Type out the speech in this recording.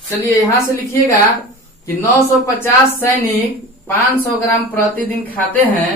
चलिए यहाँ से लिखिएगा कि 950 सैनिक 500 ग्राम प्रतिदिन खाते हैं।